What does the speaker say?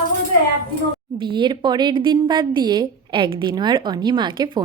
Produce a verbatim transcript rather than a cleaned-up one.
বিয়ের পরের দিন বাদ দিয়ে একদিনও আর অনি মাকে ফোন।